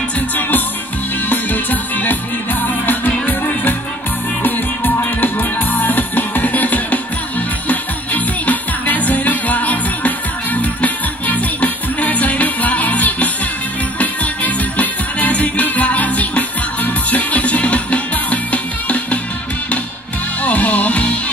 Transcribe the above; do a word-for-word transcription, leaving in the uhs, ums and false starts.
โอ้โห